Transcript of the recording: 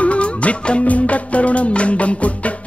நித்தம் இந்த தருணம் இன்பம் கொட்டி.